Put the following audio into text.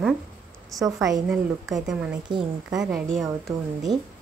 So final look అయితే మనకి ఇంకా రెడీ అవుతూ ఉంది.